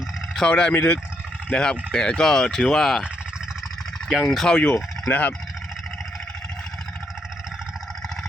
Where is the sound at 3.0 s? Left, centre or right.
Centre.